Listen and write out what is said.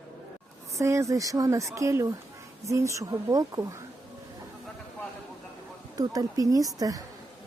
Це я зайшла на скелю з іншого боку. Тут альпіністи.